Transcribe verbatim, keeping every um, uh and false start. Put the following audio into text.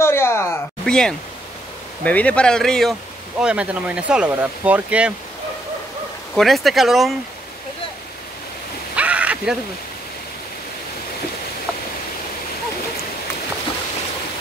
Bien, me vine para el río. Obviamente no me vine solo, ¿verdad? Porque con este calorón... ¡Ah! Tírate, pues.